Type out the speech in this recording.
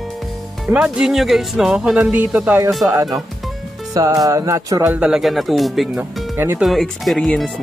Imagine nyo guys, no, kung nandito tayo sa ano, sa natural talaga na tubig, no. Ganito yung experience.